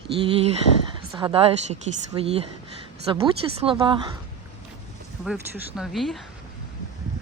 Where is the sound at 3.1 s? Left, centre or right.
Centre.